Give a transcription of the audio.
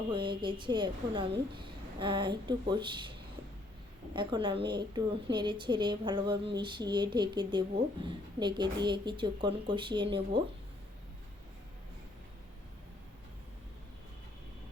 হয়ে গেছে। এখন আমি একটু নেড়ে ছেড়ে ভালোভাবে মিশিয়ে ঢেকে দেব। ঢেকে দিয়ে কিছুক্ষণ কষিয়ে নেব।